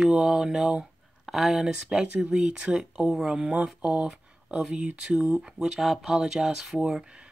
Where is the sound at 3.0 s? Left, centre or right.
Centre.